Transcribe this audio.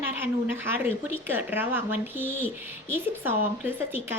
นาธนูนะคะ หรือผู้ที่เกิดระหว่างวันที่ 22 พฤศจิกา